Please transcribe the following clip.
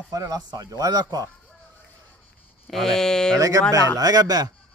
A fare l'assaggio, guarda qua. Guarda che bella, che bella.